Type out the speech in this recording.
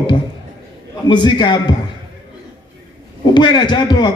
Muzikamba ubwera chape.